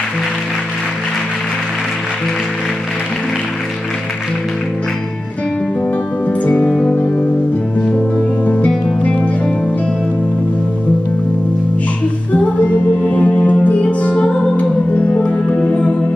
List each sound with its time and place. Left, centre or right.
6.2 s music: left
6.7 s music: centre
8.5 s music: left
12.3 s music: left